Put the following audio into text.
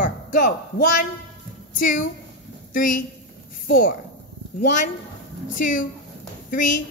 Go. 1, 2, 3, 4. 1, 2, 3.